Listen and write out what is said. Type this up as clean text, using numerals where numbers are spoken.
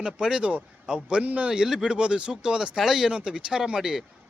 ಪಡೆದು ಆ ಬನ್ನ ಎಲ್ಲಿ ಬಿಡ್ಬೋದು, ಸೂಕ್ತವಾದ ಸ್ಥಳ ಏನು ಅಂತ ವಿಚಾರ ಮಾಡಿ.